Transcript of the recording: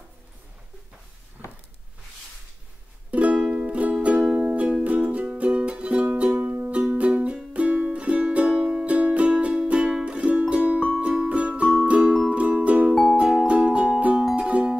(no speech)